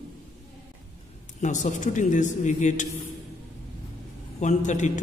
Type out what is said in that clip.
Now substituting this, we get 132.